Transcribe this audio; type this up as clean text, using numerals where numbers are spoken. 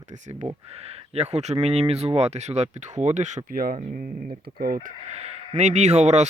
Бо я хочу мінімізувати сюди підходи, щоб я не така от не бігав раз.